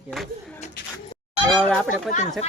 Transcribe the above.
તો હવે આપણે પતંગ.